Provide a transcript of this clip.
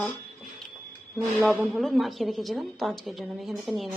নুন, লবণ, হলুদ মাখিয়ে রেখেছিলাম, তো আজকের জন্য আমি এখান থেকে নিয়ে নেব।